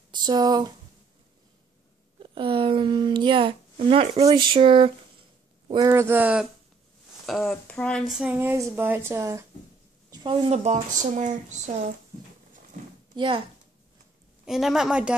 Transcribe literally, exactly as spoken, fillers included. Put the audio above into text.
So, um, yeah, I'm not really sure where the uh, Prime thing is, but uh, it's probably in the box somewhere, so, yeah. And I'm at my dad's.